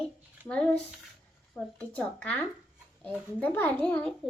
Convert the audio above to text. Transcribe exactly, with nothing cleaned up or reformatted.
നമ്മൾ പൊട്ടിച്ചോക്കാം. എന്ത് പണിയാണ്.